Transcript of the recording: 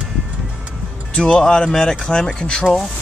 Dual automatic climate control.